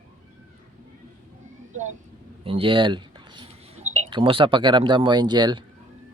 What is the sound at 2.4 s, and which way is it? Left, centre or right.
Speech, centre.